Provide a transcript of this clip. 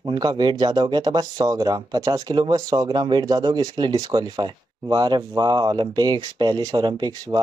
उनका वेट ज़्यादा हो गया था बस 100 ग्राम, 50 किलो में बस 100 ग्राम वेट ज़्यादा हो गया, इसके लिए डिस्क्वालीफाई। वाह रे वाह, ओलंपिक्स, पेरिस ओलंपिक्स, वाह।